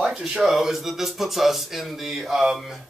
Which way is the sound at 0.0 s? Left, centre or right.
Centre.